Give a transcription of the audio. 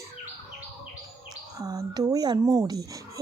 দই আর মৌরি।